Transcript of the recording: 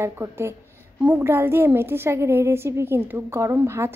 করতে। মুগ ডাল দিয়ে মেথি শাকের এই রেসিপি কিন্তু গরম ভাত।